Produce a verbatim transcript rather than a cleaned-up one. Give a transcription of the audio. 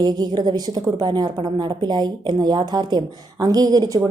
ഏകീകൃത വിശുദ്ധ കുർബാന അർപ്പണം നടപ്പിലായി എന്ന യാഥാർത്ഥ്യം അംഗീകരിച്ചുകൊണ്ട്.